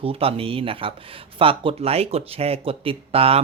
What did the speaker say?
ตอนนี้นะครับ ฝากกดไลค์กดแชร์กดติดตาม